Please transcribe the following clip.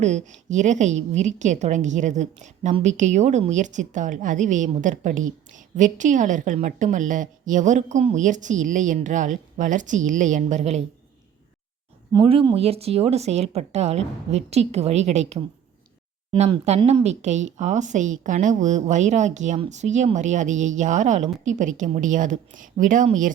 இறகை விரிக்க தொடங்குகிறது. நம்பிக்கையோடு முயற்சித்தால் அதுவே முதற்படி. வெற்றியாளர்கள் மட்டுமல்ல, எவருக்கும் முயற்சி இல்லை என்றால் வளர்ச்சி இல்லை அன்பர்களே. முழு முயற்சியோடு செயல்பட்டால் வெற்றிக்கு வழி கிடைக்கும். நம் தன்னம்பிக்கை, ஆசை, கனவு, வைராக்கியம், சுயமரியாதையை யாராலும் தட்டி பறிக்க முடியாது. விடாமுயற்சி.